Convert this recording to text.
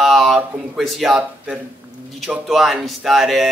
Comunque sia per 18 anni stare